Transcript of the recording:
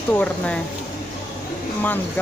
Торное. Мангал.